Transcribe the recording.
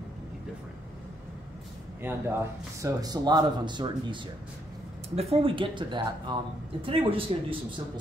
Completely different. And so it's a lot of uncertainties here. Before we get to that, and today we're just going to do some simple